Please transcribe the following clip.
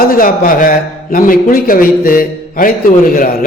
பாதுகாப்பாக நம்மை குளிக்க வைத்து அழைத்து வருகிறார்கள்.